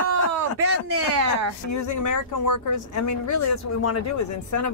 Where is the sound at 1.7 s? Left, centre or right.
Left.